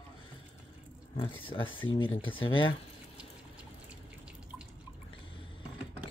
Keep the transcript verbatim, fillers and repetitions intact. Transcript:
Así, miren que se vea.